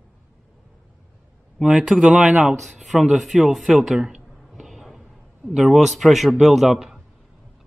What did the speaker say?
When I took the line out from the fuel filter, there was pressure buildup.